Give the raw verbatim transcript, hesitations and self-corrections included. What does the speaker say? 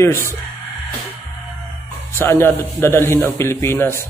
Years, saan niya dadalhin ang Pilipinas?